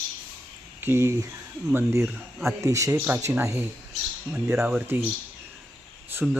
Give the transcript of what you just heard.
की मंदिर अतिशय प्राचीन आहे. मंदिरावरती सुंदर.